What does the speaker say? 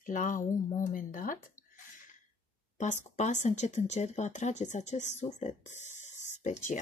La un moment dat, pas cu pas, încet, încet, vă atrageți acest suflet special.